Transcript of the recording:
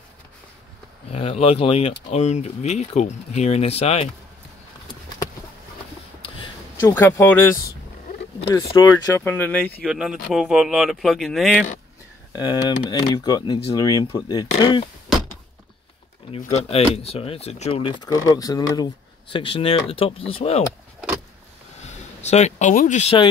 Locally owned vehicle here in SA. Dual cup holders, bit of storage up underneath. You got another 12 volt lighter plug in there, and you've got an auxiliary input there too. And you've got a, sorry, it's a dual lift glove box and a little section there at the top as well. So I will just show